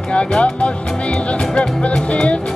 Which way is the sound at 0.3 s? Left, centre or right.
Left.